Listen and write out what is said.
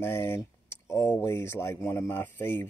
Man, always like one of my favorite.